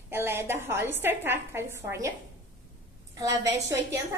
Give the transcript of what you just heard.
Ela é da Hollister, tá? Califórnia. Ela veste 80